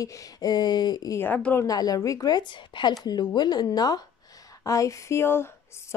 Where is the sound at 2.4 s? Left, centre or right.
Left.